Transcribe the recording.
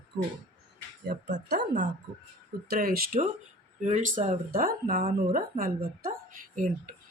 74. ಉತ್ತರ ಎಷ್ಟು? 7448.